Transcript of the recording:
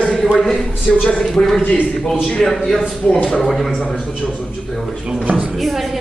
Участники войны, все участники боевых действий получили и от спонсора, Владимир Александрович, что ты говоришь? Игорь.